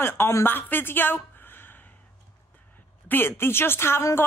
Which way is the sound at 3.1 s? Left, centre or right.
Left.